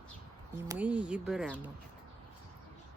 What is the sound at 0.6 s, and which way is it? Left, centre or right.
Speech, centre.